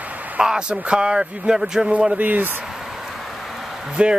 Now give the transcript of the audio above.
Awesome car. If you've never driven one of these, very